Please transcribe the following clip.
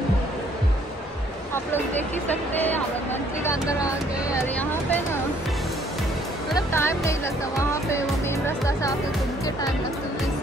आप लोग देख ही सकते हैं हम लोग मंत्री का अंदर आ गए और यहाँ पे ना मतलब टाइम नहीं लगता, वहाँ पे वो मेन रास्ता से आके घूम के टाइम लगता है।